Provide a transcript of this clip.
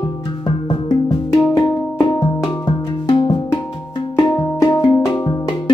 (no speech)